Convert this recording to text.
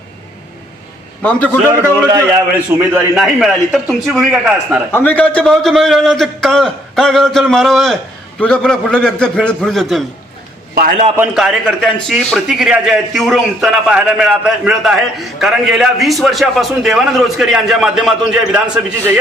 मग आमच्या कुठं काय जर भाऊला बोलायचं? यावेळेस उमेदवारी नाही मिळाली तर तुमची भूमिका काय असणार आहे? आम्ही काय ते भाऊच्या मागे राहणार, ते काय काय करायचं त्याला मारावं आहे. तुझ्या पुन्हा कुठल्या व्यक्ती फिरत फिरत देते आम्ही. पाहिलं आपण, कार्यकर्त्यांची प्रतिक्रिया जी आहे तीव्र उमटताना पाहायला मिळत आहे, कारण गेल्या 20 वर्षापासून देवानंद रोचकरी यांच्या माध्यमातून जे विधानसभेची जे